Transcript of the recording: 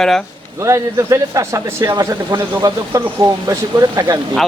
জোড়াই নিতে চাইলে তার সাথে সে আমার সাথে ফোনে যোগাযোগ করবে, কম বেশি করে তাকে আমি।